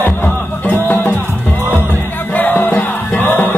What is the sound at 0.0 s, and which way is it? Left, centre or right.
Music, left.